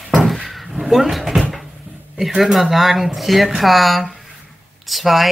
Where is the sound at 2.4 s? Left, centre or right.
Centre.